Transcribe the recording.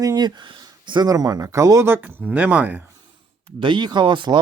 Все нормально. Колодок немає. Доїхала, слава.